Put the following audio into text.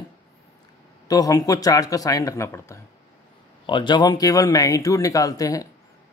तो हमको चार्ज का साइन रखना पड़ता है, और जब हम केवल मैग्नीट्यूड निकालते हैं।